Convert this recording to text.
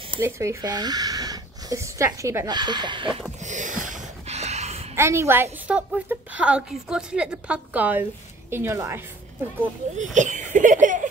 Glittery thing. It's stretchy but not too stretchy. Anyway, stop with the pug. You've got to let the pug go in your life. Oh God.